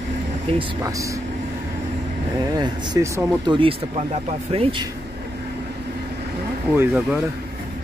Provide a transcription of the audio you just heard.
Tem espaço. É, ser só motorista para andar para frente é uma coisa, agora.